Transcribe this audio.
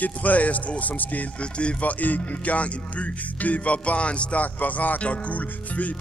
Et præstrå som skilte, det var ikke engang en by. Det var bare en stak barakker, guld, feber.